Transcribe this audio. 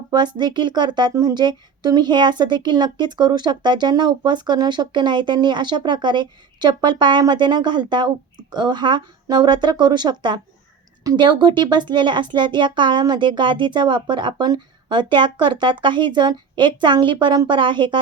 उपवास देखील करतात. म्हणजे तुम्ही हे असं देखील नक्कीच करू शकता. ज्यांना उपवास करणं शक्य नाही त्यांनी अशा प्रकारे चप्पल पायामध्ये न घालता हा नवरात्र करू शकता. देवघटी बसलेल्या असल्यास या काळामध्ये गादीचा वापर आपण त्याग करतात. काही जण एक चांगली परंपरा आहे.